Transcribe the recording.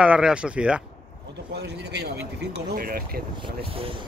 A la Real Sociedad. ¿Cuántos jugadores se tiene que llevar? 25, ¿no? Pero es que centrales tienen.